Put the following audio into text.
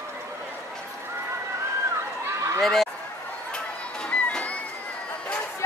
Ribbit.